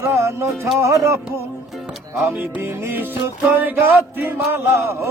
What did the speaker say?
ঝরা ফুল, আমি বিনি সুতোয় গাথি মালা।